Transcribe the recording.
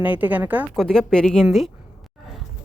అయితే కనుక కొద్దిగా పెరిగింది.